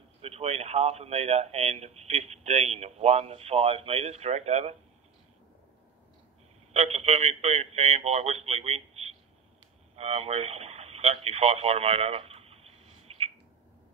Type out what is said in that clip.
Between half a metre and 15, 1 5 metres, correct, over? That's affirmative, being fanned by westerly winds. We're active firefighter mode, over.